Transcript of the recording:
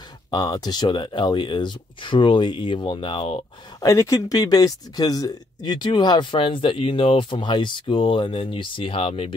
To show that Ellie is truly evil now. And it could be based because you do have friends that you know from high school, and then you see how maybe